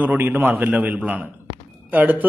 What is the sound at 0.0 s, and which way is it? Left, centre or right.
Speech, right.